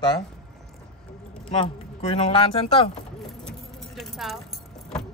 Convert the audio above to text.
តើមកអង្គុយក្នុងឡានសិនទៅ ចុចចោល។